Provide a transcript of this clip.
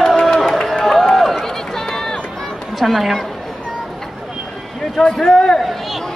괜찮아요.